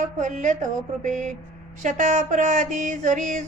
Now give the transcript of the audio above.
फल्य तव कृपे. शतापराधी जरी.